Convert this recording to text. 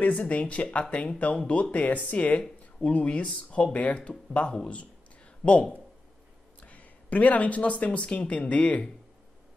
Presidente até então do TSE, o Luís Roberto Barroso. Bom, primeiramente nós temos que entender